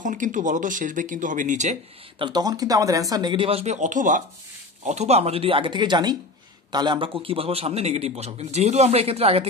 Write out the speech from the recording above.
কিন্তু বলতো শেষ বেগ কিন্তু হবে নিচে, তাহলে তখন কিন্তু আমাদের অ্যান্সার নেগেটিভ আসবে। অথবা আমরা যদি আগে থেকে জানি তাহলে আমরা কি বসাবো, সামনে নেগেটিভ বসাবো। কিন্তু যেহেতু আমরা এক্ষেত্রে আগে থেকে